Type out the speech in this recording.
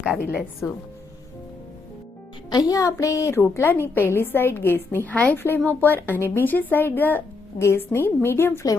પકાવી લેશું. અહીંયા આપણે રોટલાની પહેલી સાઈડ ગેસની હાઈ ફ્લેમ ઉપર અને બીજી સાઈડ ગેસની મીડિયમ ફ્લેમ.